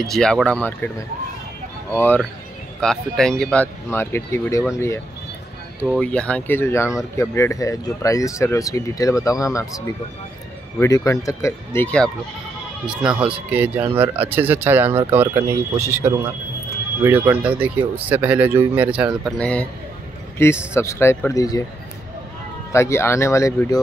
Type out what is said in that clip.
Jiyaguda market में, और काफ़ी टाइम के बाद मार्केट की वीडियो बन रही है। तो यहाँ के जो जानवर की अपडेट है, जो प्राइजेस चल रहे हैं, उसकी डिटेल बताऊंगा मैं आप सभी को। वीडियो को अंत तक देखिए आप लोग, जितना हो सके जानवर अच्छे से अच्छा जानवर कवर करने की कोशिश करूँगा। वीडियो को अंत तक देखिए। उससे पहले जो भी मेरे चैनल पर नए हैं प्लीज़ सब्सक्राइब कर दीजिए, ताकि आने वाले वीडियो।